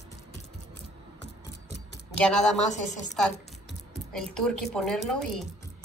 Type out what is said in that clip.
Ya nada más es estar el turkey, ponerlo y